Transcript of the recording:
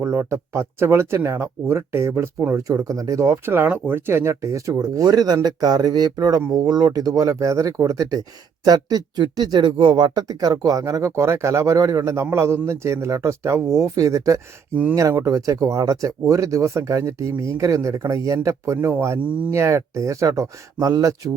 മുകളിലോട്ട് പച്ച വെളിച്ചെണ്ണയാണ് 1 ടേബിൾ സ്പൂൺ ഒഴിച്ചു കൊടുക്കുന്നുണ്ട്. ഇത് ഓപ്ഷണലാണ്, ഒഴിച്ചു കഴിഞ്ഞാൽ ടേസ്റ്റ് കൂടും. ഒരു തണ്ട് കറിവേപ്പിലൂടെ മുകളിലോട്ട് ഇതുപോലെ വെതറി കൊടുത്തിട്ട് ചട്ടി ചുറ്റിച്ചെടുക്കുകയോ വട്ടത്തിൽ കറക്കുകയോ അങ്ങനെയൊക്കെ കുറേ കലാപരിപാടികളുണ്ട്. നമ്മളതൊന്നും ചെയ്യുന്നില്ല കേട്ടോ. സ്റ്റവ് ഓഫ് ചെയ്തിട്ട് ഇങ്ങനെ അങ്ങോട്ട് വെച്ചേക്കും അടച്ച്. ഒരു ദിവസം കഴിഞ്ഞിട്ട് ഈ മീൻകറി ഒന്ന് എടുക്കണം. എന്റെ പൊന്നോ, അന്യായ ടേസ്റ്റ് കേട്ടോ. നല്ല.